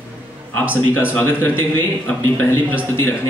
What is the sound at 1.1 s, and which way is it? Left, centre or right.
A man's voice, left.